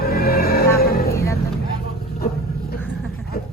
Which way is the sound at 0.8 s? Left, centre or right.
Left.